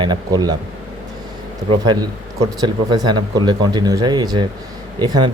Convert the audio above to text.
Up করলাম। তো profile করতে চাইলে profile sign up করলে কন্টিনিউ যায়। এই যে এখানে।